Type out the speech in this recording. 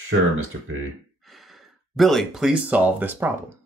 Sure, Mr. P. Billy, please solve this problem.